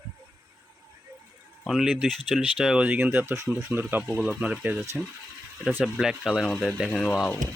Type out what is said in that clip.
Only 240 টাকা গজে কিন্তু এত সুন্দর সুন্দর কাপড়গুলো আপনারা পেয়ে যাচ্ছেন। এটা হচ্ছে ব্ল্যাক কালারের মধ্যে, দেখেন ওয়াও।